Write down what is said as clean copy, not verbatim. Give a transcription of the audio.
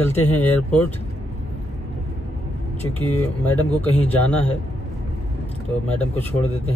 चलते हैं एयरपोर्ट, क्योंकि मैडम को कहीं जाना है तो मैडम को छोड़ देते हैं।